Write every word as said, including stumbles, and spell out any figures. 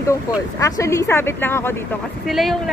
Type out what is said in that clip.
Falls. Actually, sabit lang ako dito kasi sila yung